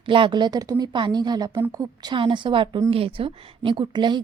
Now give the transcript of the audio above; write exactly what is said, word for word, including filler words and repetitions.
लागलं तर तुम्ही पाणी घाला, पण खूप छान असं वाटून घ्यायचं आणि कुठल्याही.